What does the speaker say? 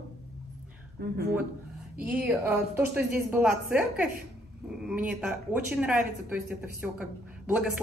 Вот. И то, что здесь была церковь, мне это очень нравится, то есть это все как благословение.